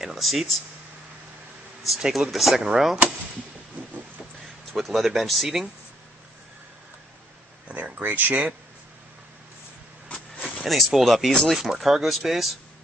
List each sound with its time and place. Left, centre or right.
0.0 s speech: centre
1.9 s speech: centre
4.7 s speech: centre
7.6 s speech: right
10.6 s speech: centre